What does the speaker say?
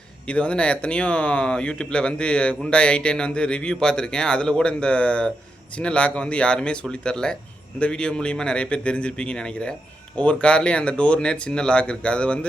இது வந்து நான் எத்தனையோ யூடியூப்பில் வந்து Hyundai i10 வந்து ரிவ்யூ பார்த்துருக்கேன். அதில் கூட இந்த சின்ன லாக்கை வந்து யாருமே சொல்லித்தரல. இந்த வீடியோ மூலியமாக நிறைய பேர் தெரிஞ்சிருப்பீங்கன்னு நினைக்கிறேன். ஒவ்வொரு கார்லேயும் அந்த டோர் நேர் சின்ன லாக் இருக்குது. அதை வந்து